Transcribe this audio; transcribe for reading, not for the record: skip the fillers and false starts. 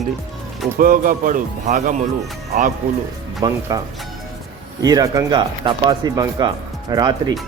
ఉపయోగపడు భాగములు ఆకులు, బంక. ఈ రకంగా తపాసి బంక రాత్రి.